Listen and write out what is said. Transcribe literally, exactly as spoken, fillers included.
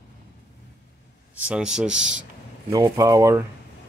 Senses no power.